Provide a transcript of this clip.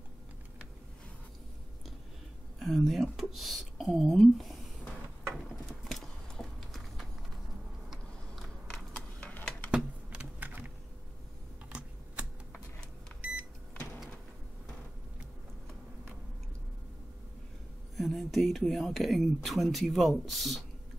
And the output's on. And indeed we are getting 20 volts.